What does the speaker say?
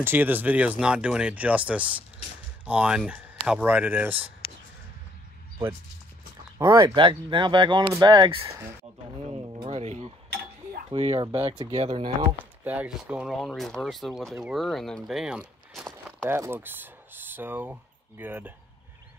Guarantee you this video is not doing it justice on how bright it is. But all right, back onto the bags. Alrighty, we are back together now. Bags just going on reverse of what they were, and then bam, that looks so good.